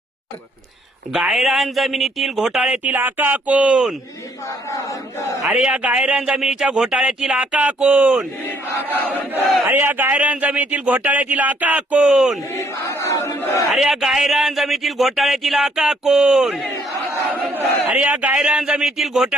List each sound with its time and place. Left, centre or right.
1.1 s speech: centre
2.7 s speech: right
5.5 s speech: centre
8.9 s crowd: left
9.6 s speech: right
12.5 s crowd: left
13.7 s speech: centre
17.5 s speech: right; by 19.4 s centre